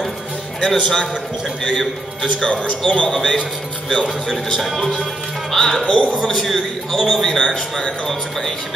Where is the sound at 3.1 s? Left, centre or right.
Centre.